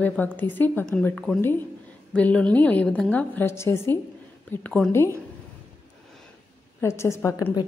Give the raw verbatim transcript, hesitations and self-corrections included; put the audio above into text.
కరివేపాకు తీసి పక్కన పెట్టుకోండి. వెల్లుల్ని ఈ విధంగా ఫ్రెష్ చేసి పెట్టుకోండి. ఫ్రెష్ చేసి పక్కన పెట్టు.